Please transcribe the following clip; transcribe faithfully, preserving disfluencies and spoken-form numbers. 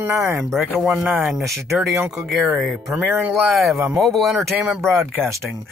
Nine, Breaker one nine, this is Dirty Uncle Gary, premiering live on Mobile Entertainment Broadcasting.